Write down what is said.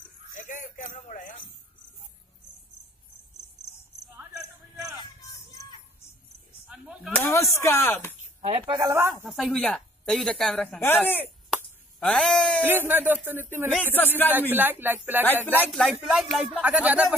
Camera मोड़ा यार। नमस्कार। अरे पगलवा, सही हो जा, सही हो जा कैमरा। अरे प्लीज मेरे दोस्तों, नित्य में Please subscribe me. Like, like, like, like, like, like, like, like. अगर ज्यादा।